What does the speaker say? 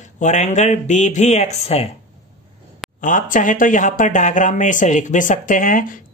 और angle D भी x है। आप चाहे तो यहाँ पर डायग्राम में इसे लिख भी सकते हैं।